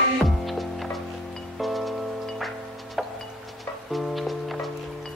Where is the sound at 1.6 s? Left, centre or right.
Centre.